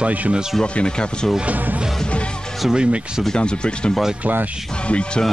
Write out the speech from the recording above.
Station that's rocking the capital. It's a remix of the Guns of Brixton by The Clash, Return.